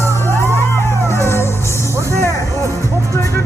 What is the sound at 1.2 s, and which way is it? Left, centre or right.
Music, left.